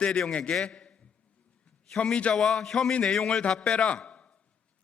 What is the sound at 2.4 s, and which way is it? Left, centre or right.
A man's voice, centre.